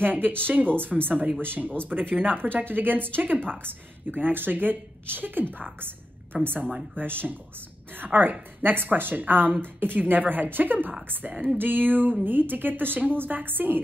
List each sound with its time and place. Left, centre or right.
0.0 s a woman's voice: right
11.5 s a woman's voice: right